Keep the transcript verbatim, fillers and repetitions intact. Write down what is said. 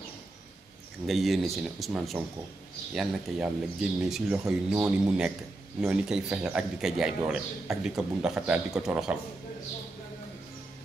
Nga yéene si ne Ousmane Sonko, yal na ko Yàlla génne si loxo yi noonu mu nekk, noonu koy fexeel ak di ko jaay doole ak di ko bundaxataal, di ko toroxal.